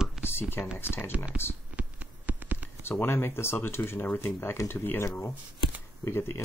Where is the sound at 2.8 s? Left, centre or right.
Left.